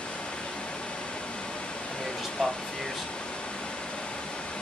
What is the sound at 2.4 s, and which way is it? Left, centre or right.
Speech, left.